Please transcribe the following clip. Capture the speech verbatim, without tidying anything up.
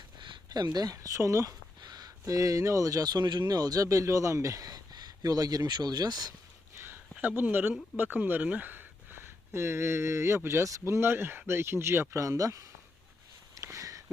Hem de sonu e, ne olacağı, sonucun ne olacağı belli olan bir yola girmiş olacağız. Ha, bunların bakımlarını e, yapacağız. Bunlar da ikinci yaprağında.